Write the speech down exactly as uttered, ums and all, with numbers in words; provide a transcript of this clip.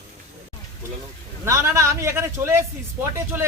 না না না, আমি এখানে চলে এসেছি, স্পটে চলে।